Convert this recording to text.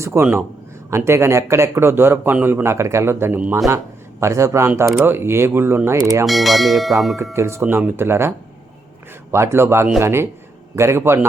తెలుసుకున్నాం. అంతేగాని ఎక్కడెక్కడో దూరపు కొండలు అక్కడికి వెళ్ళొద్దండి. మన పరిసర ప్రాంతాల్లో ఏ గుళ్ళు ఉన్నాయి, ఏ అమ్మవార్లు, ఏ ప్రాముఖ్యత తెలుసుకుందాం మిత్రులారా. వాటిలో భాగంగానే గరికపాటి.